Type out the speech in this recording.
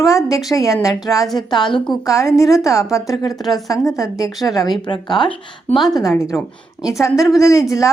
ಅಧ್ಯಕ್ಷ ಎನ್ ನಟರಾಜ್, ತಾಲೂಕು ಕಾರ್ಯನಿರತ ಪತ್ರಕರ್ತರ ಸಂಘದ ಅಧ್ಯಕ್ಷ ರವಿ ಪ್ರಕಾಶ್ ಮಾತನಾಡಿದರು. ಈ ಸಂದರ್ಭದಲ್ಲಿ ಜಿಲ್ಲಾ